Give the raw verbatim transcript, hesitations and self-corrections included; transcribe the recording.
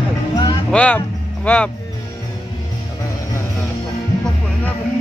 Wap, wap.